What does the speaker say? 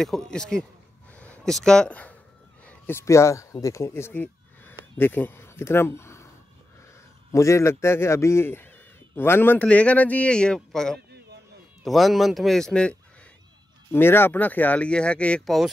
देखो इसका इस प्याज देखें, इसकी देखें कितना, मुझे लगता है कि अभी 1 मंथ लेगा ना जी ये तो 1 मंथ में इसने, मेरा अपना ख्याल ये है कि एक पाव।